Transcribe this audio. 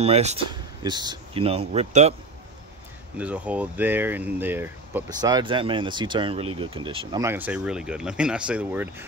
Armrest is, you know, ripped up. And there's a hole there and there. But besides that, man, the seats are in really good condition. I'm not gonna say really good. Let me not say the word.